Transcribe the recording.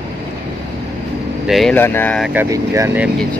Để lên cabin cho anh em nhìn.